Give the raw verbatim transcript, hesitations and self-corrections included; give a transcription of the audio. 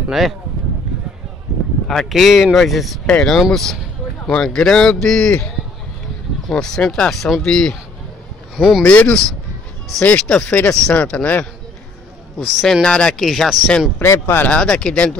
Né? Aqui nós esperamos uma grande concentração de romeiros, Sexta-feira Santa, né? O cenário aqui já sendo preparado aqui dentro.